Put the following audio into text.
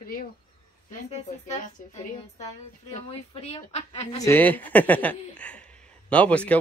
Frío. Es que sí está el frío, muy frío. Sí. No, pues qué.